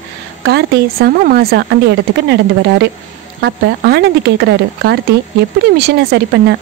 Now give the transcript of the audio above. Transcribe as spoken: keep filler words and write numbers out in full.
கார்த்தி சம மாசா அந்த இடத்துக்கு நடந்து வராரு. அப்ப ஆனந்த் கேட்குறாரு, கார்த்தி எப்படி மிஷினை சரி பண்ண?